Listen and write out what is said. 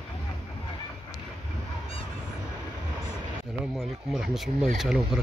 السلام عليكم ورحمة الله تعالى وبركاته.